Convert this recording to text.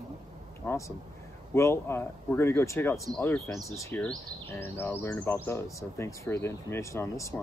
Awesome. Well, we're going to go check out some other fences here and learn about those. So thanks for the information on this one.